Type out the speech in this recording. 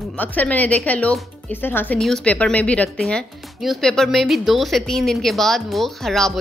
अक्सर मैंने देखा है लोग इस तरह से न्यूज़पेपर में भी रखते हैं, न्यूज़पेपर में भी 2 से 3 दिन के बाद वो ख़राब हो।